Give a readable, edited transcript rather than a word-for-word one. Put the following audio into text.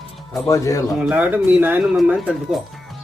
ప్రభా చేయాల. లేకపోతే మీ నాయన మమ్మల్ని తలుచుకో.